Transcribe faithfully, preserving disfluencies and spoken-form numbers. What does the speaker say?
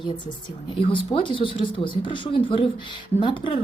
Це зцілення. І Господь Ісус Христос, Він прийшов, Він творив надприродне.